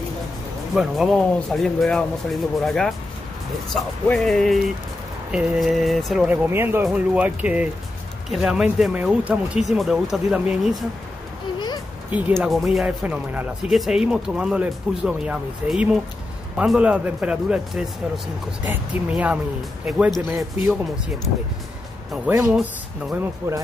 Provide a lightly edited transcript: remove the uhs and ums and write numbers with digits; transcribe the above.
Bueno, vamos saliendo ya, vamos saliendo por acá de Subway. Se lo recomiendo, es un lugar que realmente me gusta muchísimo. ¿Te gusta a ti también, Isa? Y que la comida es fenomenal. Así que seguimos tomándole el pulso a Miami. Seguimos tomándole la temperatura del 305. Testing Miami. Recuerden, me despido como siempre. Nos vemos por ahí.